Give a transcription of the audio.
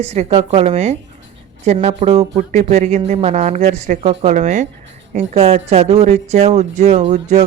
శ్రీకాకుళమే. చిన్నప్పుడు పుట్టి పెరిగింది మా నాన్నగారు శ్రీకాకుళమే. ఇంకా చదువు రీత్యా ఉద్యోగ.